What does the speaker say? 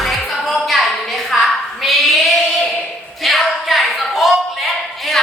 เล็กสะโพกใหญ่มีไหมคะ มี เอวใหญ่สะโพกเล็กเอ